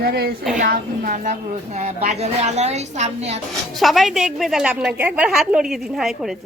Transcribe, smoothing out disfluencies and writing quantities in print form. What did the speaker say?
বাজারে এসে লাভ না লাভ, বাজারে আলাদাই সামনে আছে। সবাই দেখবে তাহলে আপনাকে। একবার হাত নড়িয়ে দিন, হাই করে দিন।